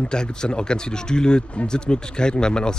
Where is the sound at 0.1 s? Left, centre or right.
Left.